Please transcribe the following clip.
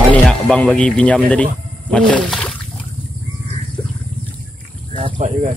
Ni abang bagi pinjam tadi. Mata. Dapat juga.